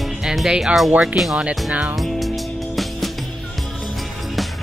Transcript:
And they are working on it now.